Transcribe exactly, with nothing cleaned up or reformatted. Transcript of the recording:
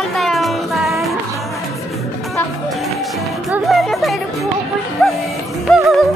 Tayong kan. Ah, doon na tayo nagpupunta.